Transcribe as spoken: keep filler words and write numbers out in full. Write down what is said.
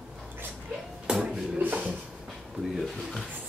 Ну, там приятно.